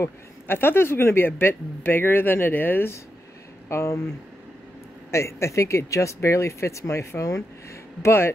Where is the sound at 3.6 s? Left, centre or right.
Left.